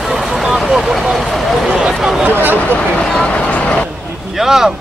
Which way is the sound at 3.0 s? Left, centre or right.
Centre.